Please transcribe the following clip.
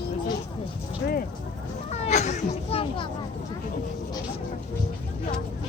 왜?